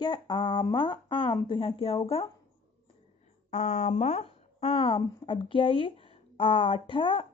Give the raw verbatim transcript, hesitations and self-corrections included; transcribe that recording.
क्या है? आमा आम, तो यहाँ क्या होगा? आमा आम। अब क्या ये आठ।